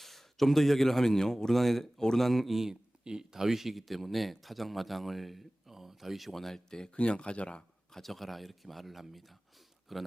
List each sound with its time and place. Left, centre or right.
0.0 s speech: centre
3.0 s speech: right
3.4 s speech: centre
6.3 s speech: centre
6.7 s speech: centre
6.9 s speech: left
7.9 s speech: centre